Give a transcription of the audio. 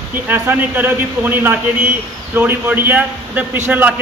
कि ऐसा निं करेओ कि पौनी इलाके दी त्रोड़ी मरोड़ियै ते पिछले इलाके।